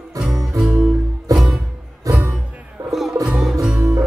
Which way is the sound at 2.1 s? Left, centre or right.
Right.